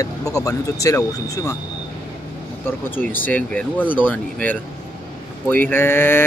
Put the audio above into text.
Bawk a ban hi chu che lo hrim hrim a, motor khaw chu inseng ve nual dawn a nih hmel, a pawi hle.